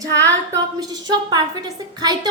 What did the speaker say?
ঝাল, টক, মিষ্টি সব পারফেক্ট আছে, খাইতে।